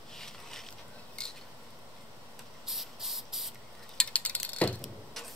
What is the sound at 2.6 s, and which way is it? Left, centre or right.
Spray, centre.